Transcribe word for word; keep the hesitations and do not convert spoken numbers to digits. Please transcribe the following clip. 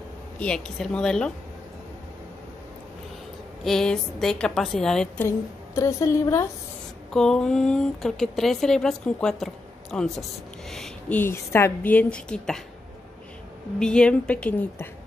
Y aquí es el modelo. Es de capacidad de trece libras con, creo que trece libras con cuatro onzas. Y está bien chiquita, bien pequeñita.